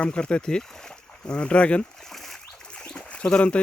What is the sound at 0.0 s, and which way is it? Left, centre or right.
Speech, centre.